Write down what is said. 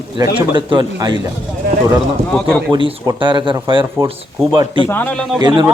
രക്ഷപ്പെടുത്താൻ ആയില്ല. തുടർന്ന് Puthur police, Kottarakkara fire force, scuba team എന്നിവരുടെ.